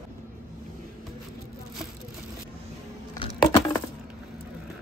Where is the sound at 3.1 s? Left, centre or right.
Centre.